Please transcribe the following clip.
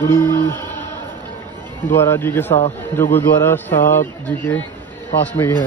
गुरुद्वारा जी के साथ, जो गुरुद्वारा साहब जी के पास में ही है।